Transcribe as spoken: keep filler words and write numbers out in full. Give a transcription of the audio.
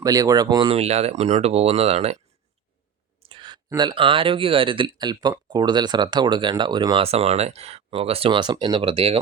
വലിയ കുഴപ്പമൊന്നുമില്ലാതെ മുന്നോട്ട് പോകുന്നതാണ്. എന്നാൽ ആരോഗ്യകാര്യത്തിൽ അല്പം കൂടുതൽ ശ്രദ്ധ കൊടുക്കേണ്ട ഒരു മാസമാണ് ഓഗസ്റ്റ് മാസം എന്ന് പ്രത്യേകം.